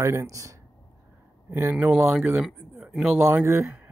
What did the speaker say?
Guidance. And no longer.